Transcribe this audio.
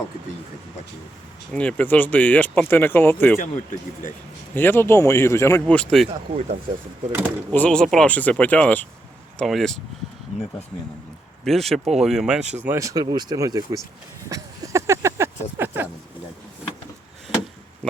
Доїхати, бачив. Ні, підожди, я ж панти не колотив. Тянуть тоді, блядь. Я додому їду, тянуть будеш ти. Та хуй там зараз перекрию. У заправщиці потягнеш. Там є Не та смена, блядь. більші полові, менші, знаєш, будеш тягнути якусь. Зараз потягнуть, блядь.